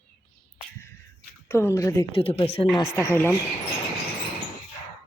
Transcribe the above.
তো বন্ধুরা দেখতে তো পাইছেন, নাস্তা খাইলাম।